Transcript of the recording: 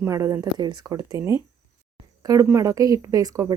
ಮಾಡೋದಂತ ತಿಳಿಸ್ಕೊಡ್ತೀನಿ. ಕಡುಬು ಮಾಡೋಕ್ಕೆ ಹಿಟ್ಟು ಬೇಯಿಸ್ಕೊಬಿಡೋಣ.